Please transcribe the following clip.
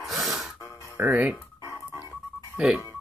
Alright. Hey.